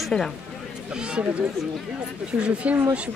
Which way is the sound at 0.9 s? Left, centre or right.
Centre.